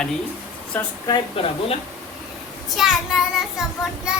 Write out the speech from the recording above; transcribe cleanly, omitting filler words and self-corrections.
आणि सबस्क्राईब करा. बोला. चॅनलला सपोर्ट.